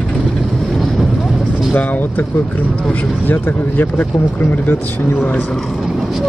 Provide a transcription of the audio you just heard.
Да, вот такой Крым тоже. Я по такому Крыму, ребят, еще не лазил.